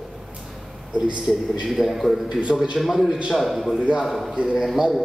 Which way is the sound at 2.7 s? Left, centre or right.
Centre.